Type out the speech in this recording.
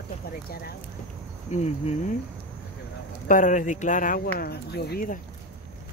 Para echar agua. Para reciclar agua llovida.